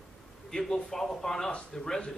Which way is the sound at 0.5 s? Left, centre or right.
Centre.